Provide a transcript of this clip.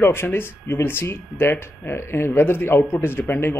Option is you will see that whether the output is depending